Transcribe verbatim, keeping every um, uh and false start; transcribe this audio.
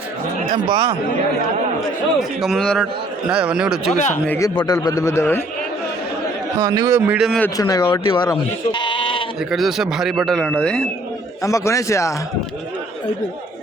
ఏం బా, ఇంకా ముందర ఉన్నాయి, అవన్నీ కూడా చూపిస్తాను మీకు. పొట్టేలు పెద్ద పెద్దవి. ఆ, అన్నీ కూడా మీడియమే వచ్చి ఉన్నాయి కాబట్టి ఈ వారం. ఇక్కడ చూస్తే భారీ బట్టలు ఉండదు. ఏం బా, కొనేసా?